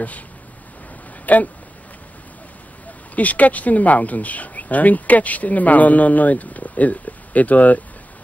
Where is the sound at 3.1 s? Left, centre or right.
Left.